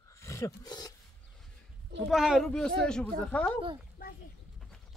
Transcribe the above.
خب. بابا هر رو بیا سرشو بزه، خب؟